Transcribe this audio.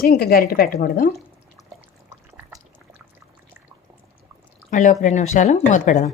ఇంకా గరిటె పెట్టకూడదు. మళ్ళీ ఒక 2 నిమిషాలు మూత పెడదాం.